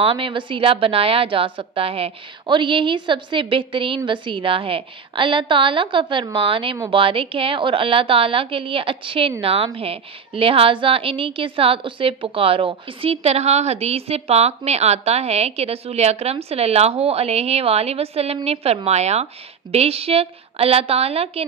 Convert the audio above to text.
में वसीला बनाया जा सकता है और यही सबसे बेहतरीन वसीला है। अल्लाह ताला का फरमान मुबारक है और अल्लाह ताला के लिए अच्छे नाम हैं, लिहाजा इन्हीं के साथ उसे पुकारो। इसी तरह हदीस पाक में आता है कि रसूल अकरम सल्लल्लाहु अलैहि वसल्लम ने फरमाया, बेशक अल्लाह ताला के।